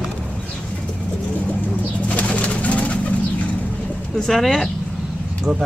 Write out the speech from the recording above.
Is that it? Go back.